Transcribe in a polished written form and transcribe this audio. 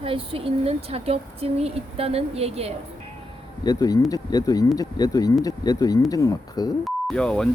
할 수 있는 자격증이 있다는 얘기예요. 얘도 인증, 얘도 인증, 얘도 인증, 얘도 인증 마크. 야, 완전.